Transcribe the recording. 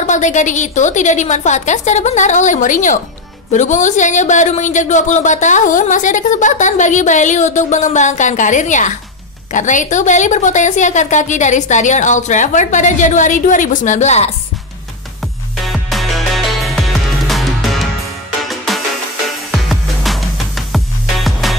Pantai Gading itu tidak dimanfaatkan secara benar oleh Mourinho. Berhubung usianya baru menginjak 24 tahun, masih ada kesempatan bagi Bailly untuk mengembangkan karirnya. Karena itu, Bailly berpotensi angkat kaki dari Stadion Old Trafford pada Januari 2019.